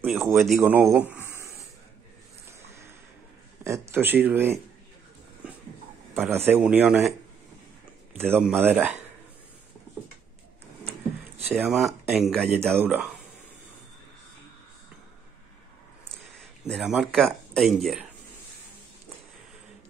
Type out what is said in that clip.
Mi juguetico nuevo. Esto sirve para hacer uniones de dos maderas. Se llama engalletadora, de la marca Angel.